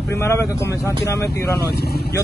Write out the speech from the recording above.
Primera vez que comenzaron a tirarme tiro anoche. Yo